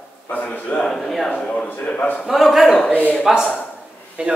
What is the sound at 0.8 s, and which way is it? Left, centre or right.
A man's voice, centre.